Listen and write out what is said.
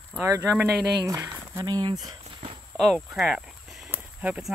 Are germinating. That means, oh crap. Hope it's not.